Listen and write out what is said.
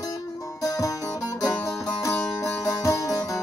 (no speech)